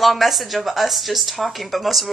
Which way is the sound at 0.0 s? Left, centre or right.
Centre.